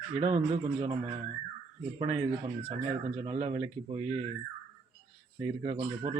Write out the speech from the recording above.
இடம் வந்து கொஞ்சம் நம்ம விற்பனை இது பண்ணணும் சாமி. அது கொஞ்சம் நல்ல விலைக்கு போய் இருக்கிற கொஞ்சம் பொருள்.